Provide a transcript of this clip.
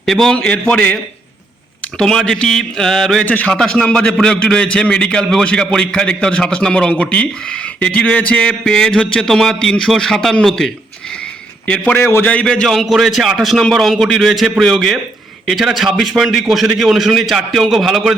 এবং এরপরে তোমার যেটি রয়েছে 27 নম্বর যে প্রয়োগটি রয়েছে মেডিকেল প্রবেশিকা পরীক্ষায়, দেখতে পাচ্ছ 27 নম্বর অঙ্কটি, এটি রয়েছে পেজ হচ্ছে তোমার 357-তে। এরপরে ওজাইভের যে অঙ্ক রয়েছে 28 নম্বর অঙ্কটি রয়েছে প্রয়োগে। এছাড়া 26.2 কোষে দেখে অনুশীলনী 4টি অঙ্ক ভালো করে।